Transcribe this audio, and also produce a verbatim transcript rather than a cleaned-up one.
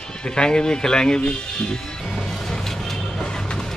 दिखाएंगे भी, खिलाएंगे भी। जी।